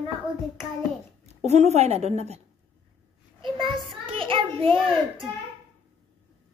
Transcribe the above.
Undixelele. Ufuna ufayina ntoni na phela? Imaski e-red.